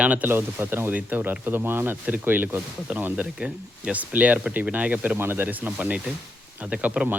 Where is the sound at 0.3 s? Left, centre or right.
Right.